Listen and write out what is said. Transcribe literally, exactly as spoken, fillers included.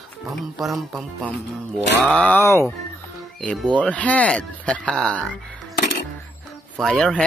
Pam pam pam pam. Wow, a ball head. Haha. Fire.